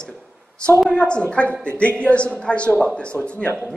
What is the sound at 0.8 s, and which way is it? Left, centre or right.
A woman's voice, left.